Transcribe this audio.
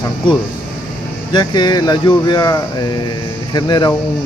Zancudos, ya que la lluvia genera un